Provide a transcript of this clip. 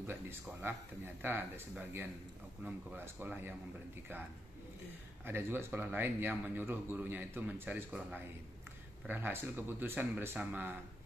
Tugas di sekolah, ternyata ada sebagian oknum kepala sekolah yang memberhentikan. Ada juga sekolah lain yang menyuruh gurunya itu mencari sekolah lain. Padahal hasil keputusan bersama.